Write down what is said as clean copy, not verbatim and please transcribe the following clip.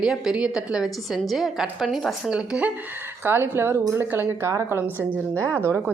பெரிய தட்டில் வச்சு செஞ்சு கட் பண்ணி பசங்களுக்கு காலிஃப்ளவர் உருளைக்கிழங்கு காரக்குழம்பு செஞ்சுருந்தேன். அதோட.